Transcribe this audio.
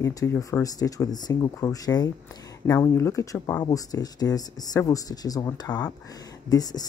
Into your first stitch with a single crochet. Now when you look at your Bobble Stitch, there's several stitches on top. This